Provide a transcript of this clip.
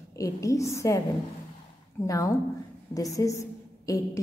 87. Now this is 80.